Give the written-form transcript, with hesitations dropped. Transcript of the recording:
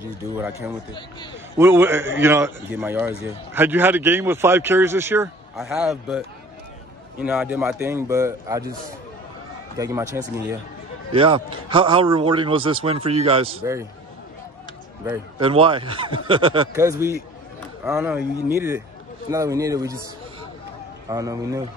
Just do what I can with it. Get my yards, yeah. Had you had a game with 5 carries this year? I have, but, I did my thing, but I just got to get my chance again, yeah. Yeah. How rewarding was this win for you guys? Very. Very. And why? Because we, I don't know, you needed it. It's not that we needed it, we just, I don't know, we knew.